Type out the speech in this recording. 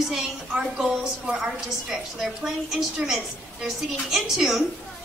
Our goals for our district. So they're playing instruments, they're singing in tune.